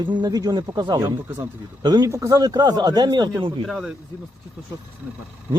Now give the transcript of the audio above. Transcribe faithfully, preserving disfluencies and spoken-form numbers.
Ви мені на відео не показали. Я вам показав те відео. Та ви мені показали якраз, а де мій автомобіль? Матеріали згідно статті сто шостої частини першої.